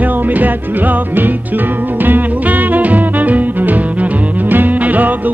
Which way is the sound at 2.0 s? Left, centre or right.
Right.